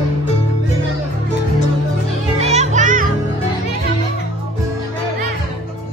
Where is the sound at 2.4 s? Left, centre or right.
Right.